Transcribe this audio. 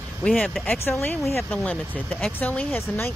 We have the XLE and we have the Limited. The XLE has a